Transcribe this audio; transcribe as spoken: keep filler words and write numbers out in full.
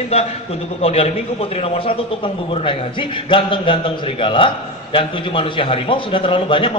Cinta, Kuntuku Kau di Hari Minggu, Putri Nomor Satu, Tukang Bubur Naik Haji, Ganteng-Ganteng Serigala, dan Tujuh Manusia Harimau sudah terlalu banyak.